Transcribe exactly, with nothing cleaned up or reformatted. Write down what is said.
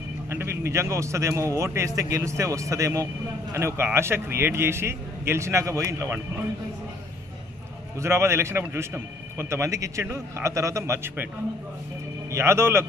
అంటే వీళ్ళు నిజంగా వస్తుందేమో, ఓటు వేస్తే గెలిస్తే వస్తుందేమో అని ఒక ఆశ క్రియేట్ చేసి గెలిచినాక పోయి ఇంట్లో వండుకున్నాం. హుజురాబాద్ ఎలక్షన్ అప్పుడు చూసినాం, కొంతమందికి ఇచ్చిండు, ఆ తర్వాత మర్చిపోయిండు. యాదవ్లకు.